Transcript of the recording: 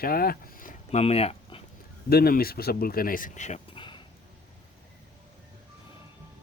Siya mamaya doon na mismo sa vulcanizing shop.